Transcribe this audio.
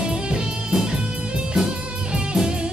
(no speech)